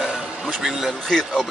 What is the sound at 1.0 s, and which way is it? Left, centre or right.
Speech, centre.